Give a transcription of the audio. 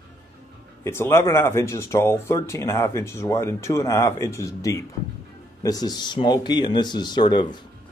It's 11.5 inches tall, 13.5 inches wide, and 2.5 inches deep. This is smoky, and this is sort of